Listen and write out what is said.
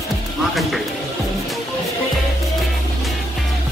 Makan, coy.